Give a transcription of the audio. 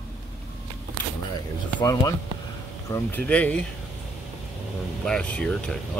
All right, here's a fun one from today, or last year, technically.